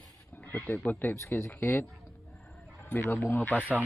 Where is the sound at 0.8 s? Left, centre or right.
Left.